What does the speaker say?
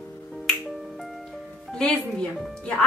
Lesen wir. Ihr